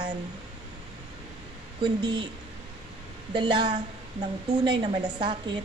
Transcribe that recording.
Kundi dala ng tunay na malasakit.